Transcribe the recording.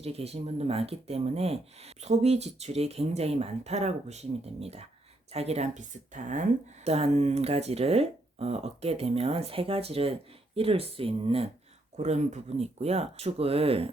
계신 분도 많기 때문에 소비 지출이 굉장히 많다라고 보시면 됩니다. 자기랑 비슷한 어떠한 가지를 얻게 되면 세 가지를 잃을 수 있는 그런 부분이 있고요. 축을.